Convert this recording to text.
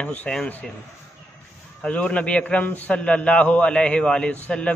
हुसैन से हूँ। हज़ूर नबी अकरम सल्लल्लाहु अलैहि वसल्लम।